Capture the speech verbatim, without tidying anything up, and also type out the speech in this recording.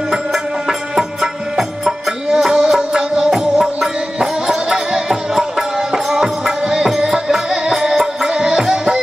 (no speech)